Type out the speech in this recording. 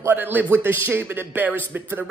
Want to live with the shame and embarrassment for the